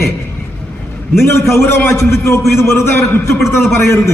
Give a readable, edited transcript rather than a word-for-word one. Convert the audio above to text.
നിങ്ങൾ ഗൗരവമായി ചിന്തിച്ചു നോക്കൂ. ഇത് വെറുതെ അവരെ കുറ്റപ്പെടുത്താതെ പറയരുത്.